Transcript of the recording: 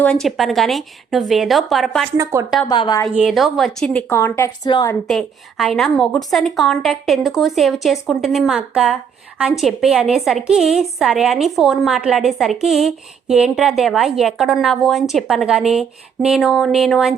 అని చెప్పాను. కానీ నువ్వేదో పొరపాటున కొట్టావు బావా, ఏదో వచ్చింది కాంటాక్ట్స్లో అంతే, అయినా మొగుడ్స్ అని కాంటాక్ట్ ఎందుకు సేవ్ చేసుకుంటుంది మా అక్క అని చెప్పి అనేసరికి సరే అని ఫోన్ మాట్లాడేసరికి ఏంట్రా దేవా ఎక్కడున్నావు అని చెప్పాను. కానీ నేను అని.